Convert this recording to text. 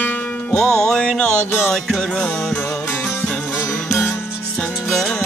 Oyna da kör Arap'ım sen oyna, sen de.